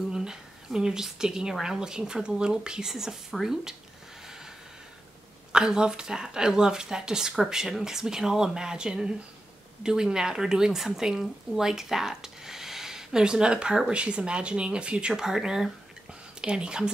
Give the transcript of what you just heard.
I mean, you're just digging around looking for the little pieces of fruit. I loved that. I loved that description because we can all imagine doing that or doing something like that. There's another part where she's imagining a future partner and he comes